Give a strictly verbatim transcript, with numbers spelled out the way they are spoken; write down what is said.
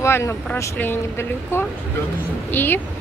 Буквально прошли недалеко и